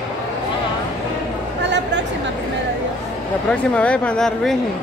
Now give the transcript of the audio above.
A la próxima, primero Dios. La próxima vez va a andar Luis.